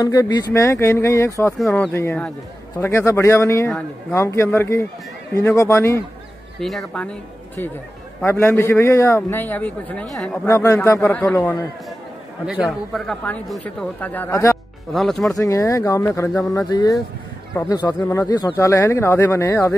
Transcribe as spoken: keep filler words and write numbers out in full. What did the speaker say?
के बीच में कहीं न कहीं एक स्वास्थ्य केंद्र होना चाहिए। हाँ जी। सड़कें सब बढ़िया बनी है। हाँ जी। गांव के अंदर की पीने को पानी, पीने का पानी ठीक है। पाइपलाइन बिछी हुई है या नहीं? अभी कुछ नहीं है, अपना अपना इंतजाम कर रखा लोगों ने। अच्छा, लेकिन ऊपर का पानी दूषित तो होता जा रहा है। अच्छा, प्रधान लक्ष्मण सिंह है, गांव में खरंजा बनना चाहिए, प्राथमिक स्वास्थ्य केंद्र बनना चाहिए, शौचालय है लेकिन आधे बने हैं, आधे।